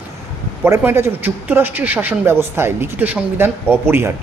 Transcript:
পরের পয়েন্ট আছে, যুক্তরাষ্ট্রীয় শাসন ব্যবস্থায় লিখিত সংবিধান অপরিহার্য।